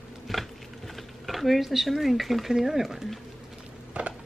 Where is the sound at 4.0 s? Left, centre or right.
Right.